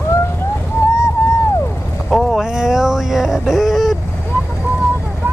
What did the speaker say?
Oh, hell yeah, dude.